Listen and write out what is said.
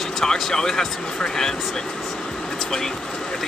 She talks, she always has to move her hands. Like, it's funny. I think.